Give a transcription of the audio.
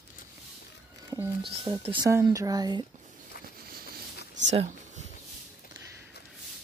And just let the sun dry it. So.